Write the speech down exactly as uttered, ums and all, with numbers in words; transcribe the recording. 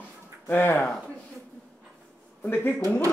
예. 근데 그 공부를.